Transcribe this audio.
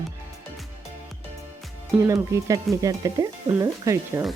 ഇനി നമുക്ക് ഈ ചട്നി ചേർത്തിട്ട് ഒന്ന് കഴിച്ചു നോക്കാം.